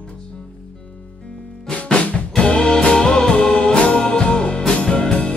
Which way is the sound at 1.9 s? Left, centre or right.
Left.